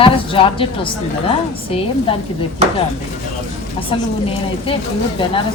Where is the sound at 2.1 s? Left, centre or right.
Centre.